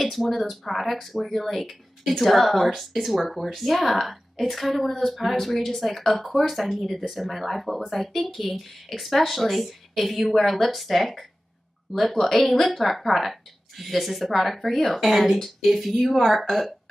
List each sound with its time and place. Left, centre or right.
0.0 s speech: centre